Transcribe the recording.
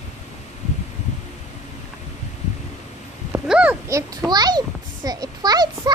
Look, it whites. It whites.